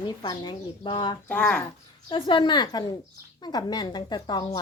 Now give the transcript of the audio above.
มีฝันหยังอีกบ่ จ้า แต่ส่วนมากคันมันกับแม่นตั้งแต่ตองวด